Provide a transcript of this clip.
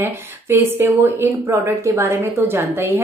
Face पे, वो इन product के बारे में तो जानता ही है।